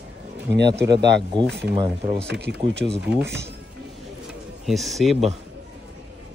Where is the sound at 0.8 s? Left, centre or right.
Right.